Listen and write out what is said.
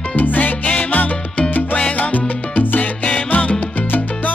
Se quemó, fuego, se quemó.